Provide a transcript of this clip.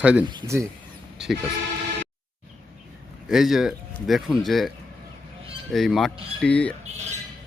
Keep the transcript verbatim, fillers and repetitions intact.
ছয় দিন? জি। ঠিক আছে। এই যে দেখুন যে এই মাঠটি।